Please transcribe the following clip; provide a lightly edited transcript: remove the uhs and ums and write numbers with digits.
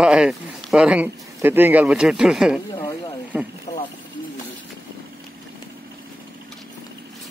Bareng ditinggal berjudul. Iya, telat.